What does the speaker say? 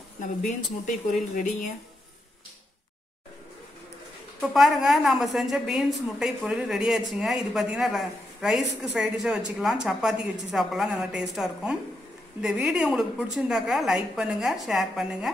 நம்ம பீன்ஸ் முட்டை பொரியல் ரெடிங்க. இப்போ பாருங்கள், நம்ம செஞ்ச பீன்ஸ் முட்டை பொரியல் ரெடி ஆயிடுச்சுங்க. இது பார்த்தீங்கன்னா ரைஸ்க்கு சைட் டிஷ்ஷாக வச்சுக்கலாம், சப்பாத்திக்கு வச்சு சாப்பிட்லாம், நல்லா டேஸ்ட்டாக இருக்கும். இந்த வீடியோ உங்களுக்கு பிடிச்சிருந்தாக்கா லைக் பண்ணுங்கள், ஷேர் பண்ணுங்கள்.